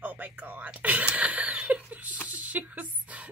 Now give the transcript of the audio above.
Oh my God. She was